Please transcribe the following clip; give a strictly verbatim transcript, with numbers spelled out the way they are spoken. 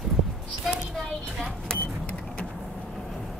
下に参ります。